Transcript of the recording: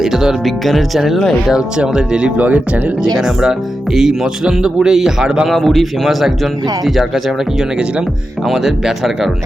এটা তো আর বিজ্ঞানের চ্যানেল নয়, এটা হচ্ছে আমাদের ডেলি ব্লগের চ্যানেল, যেখানে আমরা এই মছলন্দপুরে এই হাড়ভাঙা বুড়ি ফেমাস একজন ব্যক্তি, যার কাছে আমরা কি জন্য গেছিলাম, আমাদের ব্যথার কারণে।